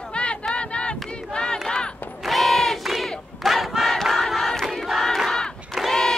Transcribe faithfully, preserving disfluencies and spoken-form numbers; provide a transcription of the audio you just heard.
Berxwedana zindana, Bijî berxwedana zindana.